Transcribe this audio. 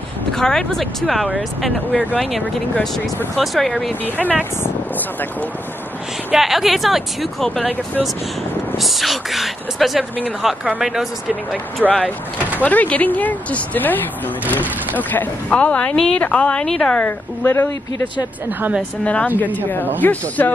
The car ride was like 2 hours, and we're going in, we're getting groceries. We're close to our Airbnb. Hi, Max. It's not that cold. Yeah, okay, it's not like too cold, but like it feels so good, especially after being in the hot car. My nose is getting like dry. What are we getting here? Just dinner? I have no idea. Okay. All I need are literally pita chips and hummus, and then I'm good to go. You're so